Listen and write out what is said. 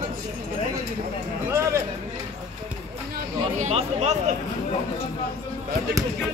Bastı bastı.